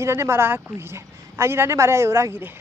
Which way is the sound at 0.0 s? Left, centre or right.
Right.